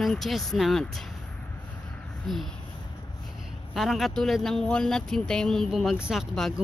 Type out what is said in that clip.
Ng chestnut. Parang katulad ng walnut, hintayin mong bumagsak bago.